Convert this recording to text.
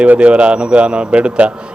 ದೈವ ದೇವರ ಅನುಗ್ರಹವನ್ನು ಬೇಡುತ್ತಾ.